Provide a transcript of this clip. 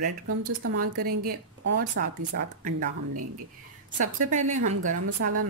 Bread crumbs इस्तेमाल करेंगे और साथ ही साथ अंडा हम लेंगे। सबसे पहले हम गरम मसाला,